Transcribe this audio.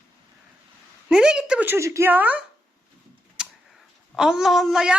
Nereye gitti bu çocuk ya? Cık. Allah Allah ya.